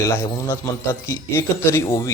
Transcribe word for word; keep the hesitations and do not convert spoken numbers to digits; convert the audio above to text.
आहे. म्हणूनच म्हणतात की एक तरी ओवी.